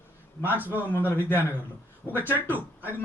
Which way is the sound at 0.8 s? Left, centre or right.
Left.